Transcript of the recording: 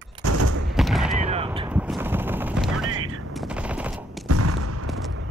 Grenade out. Grenade.